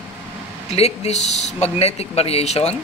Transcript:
Click this magnetic variation.